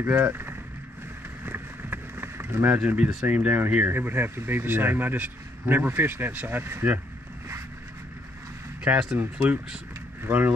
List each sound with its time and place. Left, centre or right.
0.0 s speech: right
1.4 s a sound: right
3.3 s speech: right
8.8 s speech: centre